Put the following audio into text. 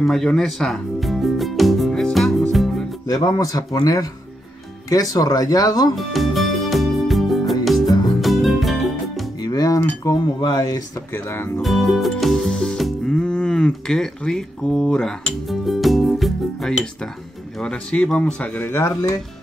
Mayonesa. Le vamos a poner queso rallado. Ahí está. Y vean cómo va esto quedando. Qué ricura. Ahí está. Y ahora sí vamos a agregarle.